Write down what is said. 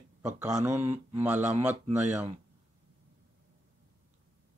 په قانون ملامت نه یم.